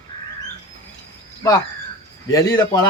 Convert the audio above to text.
வா, வெளியில போலாம்.